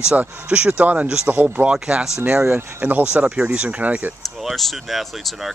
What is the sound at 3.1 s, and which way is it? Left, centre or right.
Speech, centre.